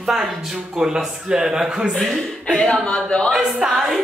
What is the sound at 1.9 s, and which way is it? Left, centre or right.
Speech, centre.